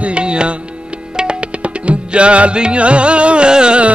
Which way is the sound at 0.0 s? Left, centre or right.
Right.